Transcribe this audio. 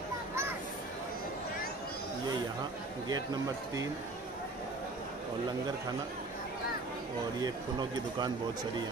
ये यहाँ gate number 3 और लंगर खाना और ये फूलों की दुकान बहुत सारी।